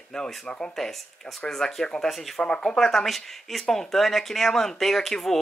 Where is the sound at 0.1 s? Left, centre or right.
Left.